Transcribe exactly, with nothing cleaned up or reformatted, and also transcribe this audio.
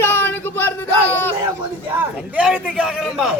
யானுக்கு பிறந்ததா? சந்தேகத்தை கேக்குறேன்பா.